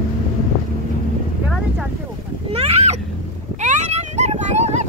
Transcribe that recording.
રેવા દે, ચાલશે. ના. એ અંદર.